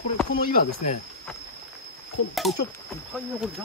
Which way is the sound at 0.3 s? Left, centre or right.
Left.